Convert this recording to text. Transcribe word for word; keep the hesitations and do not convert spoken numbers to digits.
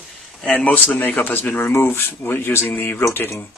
And most of the makeup has been removed using the rotating.